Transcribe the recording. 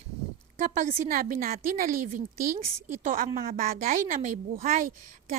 Kapag sinabi natin na living things, ito ang mga bagay na may buhay.